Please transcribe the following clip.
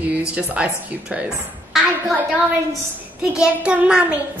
Use just ice cube trays. I've got orange to give to Mummy.